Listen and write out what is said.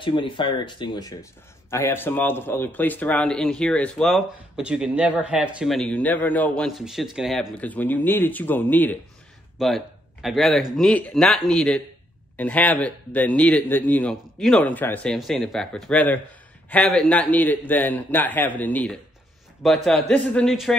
Too many fire extinguishers. I have some all the other placed around in here as well, but you can never have too many. You never know when some shit's gonna happen, because when you need it, you're gonna need it. But I'd rather not need it and have it than need it. Than, you know what I'm trying to say. I'm saying it backwards. Rather have it and not need it than not have it and need it. But this is the new tray.